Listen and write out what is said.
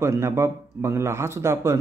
नवाब बंगला हा सुद्धा आपण.